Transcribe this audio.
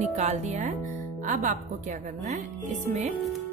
निकाल दिया है। अब आपको क्या करना है, इसमें।